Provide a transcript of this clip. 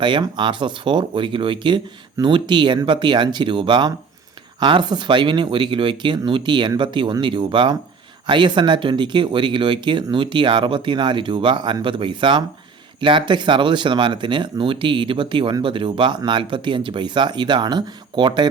RSS 4 ഒരു കിലോയ്ക്ക് 185 രൂപ. RSS 5-ന് ഒരു കിലോയ്ക്ക് 181 രൂപ. ISNR 20-ക്ക് ഒരു കിലോയ്ക്ക് 164 രൂപ 50 പൈസ. ലാറ്റക്സ് 60 ശതമാനത്തിന് 129 രൂപ 45 പൈസ. ഇതാണ് കോട്ടയത്ത്.